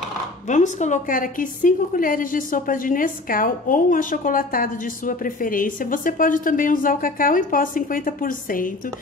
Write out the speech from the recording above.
Vamos colocar aqui 5 colheres de sopa de Nescau ou um achocolatado de sua preferência. Você pode também usar o cacau em pó 50%.